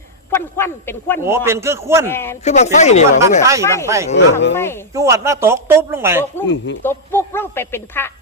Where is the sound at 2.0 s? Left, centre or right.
Centre.